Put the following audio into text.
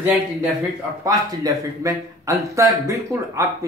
Present indefinite और past indefinite में अंतर बिल्कुल आपको।